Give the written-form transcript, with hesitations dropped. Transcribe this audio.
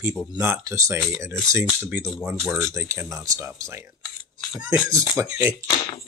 people not to say, and it seems to be the one word they cannot stop saying. It's like,